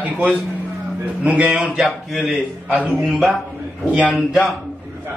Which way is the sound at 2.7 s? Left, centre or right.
Right.